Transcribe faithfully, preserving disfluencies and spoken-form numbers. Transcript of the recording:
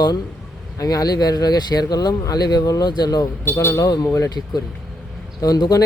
আমি আলী ভাইয়ের লগে শেয়ার করলাম। আলী ভাই বললো যে লও দোকানে লও, মোবাইলটা ঠিক করি। তখন দোকানে।